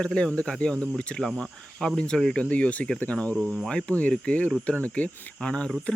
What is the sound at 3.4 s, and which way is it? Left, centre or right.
Cricket, centre.